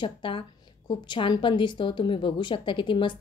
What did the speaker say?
शकता, खूप छान पण दिसतो. तुम्ही बघू शकता किती मस्त.